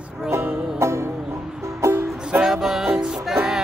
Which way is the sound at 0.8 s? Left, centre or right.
Right.